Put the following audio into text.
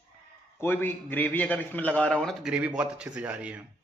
कोई भी ग्रेवी अगर इसमें लगा रहा हूँ ना तो ग्रेवी बहुत अच्छे से जा रही है।